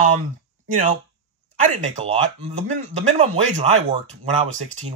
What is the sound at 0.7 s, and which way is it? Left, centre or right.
Speech, centre.